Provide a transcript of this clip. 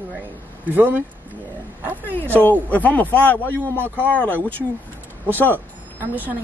Right. You feel me? Yeah. I feel you though. So if I'm a 5, why you in my car? Like, what's up? I'm just trying to